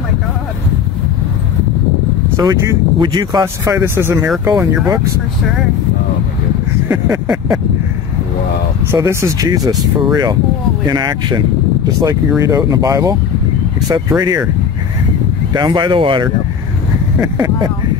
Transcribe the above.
My God. So would you classify this as a miracle in your books? For sure. Oh my goodness. Yeah. Wow. So this is Jesus for real, Holy in action, just like you read out in the Bible, except right here, down by the water. Yep. Wow.